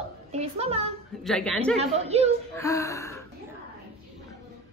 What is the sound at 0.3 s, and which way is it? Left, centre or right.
Speech, centre.